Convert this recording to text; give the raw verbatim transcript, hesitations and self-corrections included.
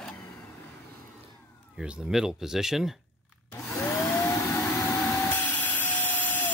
Here's the middle position.